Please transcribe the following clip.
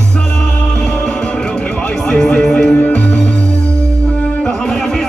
सलाम रॉकी भाई से। तो हमारे।